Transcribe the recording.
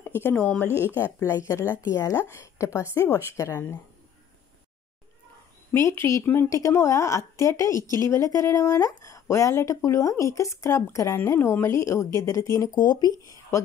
ඒක නෝමලි ඒක ඇප්ලයි කරලා තියලා ඊට පස්සේ වොෂ් කරන්න. මේ ට්‍රීට්මන්ට් එකම ඔයා අත් යට ඉකිලිවල කරනවා නම් ඔයාලට පුළුවන් ඒක ස්ක්‍රබ් කරන්න. නෝමලි ගෙදර තියෙන කෝපි.